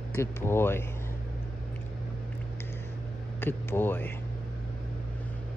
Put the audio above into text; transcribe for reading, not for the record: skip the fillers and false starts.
Good boy. Good boy.